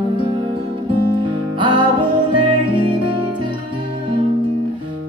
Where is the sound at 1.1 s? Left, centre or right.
Centre.